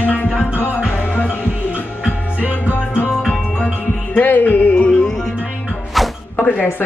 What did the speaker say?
Hey. Okay guys, so